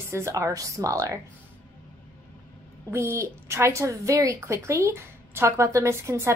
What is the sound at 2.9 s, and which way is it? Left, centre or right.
A woman's voice, right.